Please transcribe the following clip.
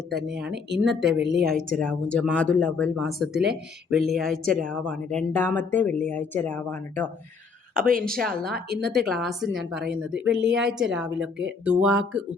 തന്നെയാണ് ഇന്നത്തെ വെള്ളിയാഴ്ച രാവും. ജമാദുൽ അവ്വൽ മാസത്തിലെ വെള്ളിയാഴ്ച രാവാണ്, രണ്ടാമത്തെ വെള്ളിയാഴ്ച രാവാണ് കേട്ടോ. അപ്പോൾ ഇൻഷാ അല്ലാ ഇന്നത്തെ ക്ലാസ്സിൽ ഞാൻ പറയുന്നത് വെള്ളിയാഴ്ച രാവിലൊക്കെ ദുആക്ക്.